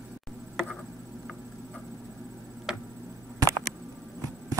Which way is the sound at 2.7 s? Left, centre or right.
Centre.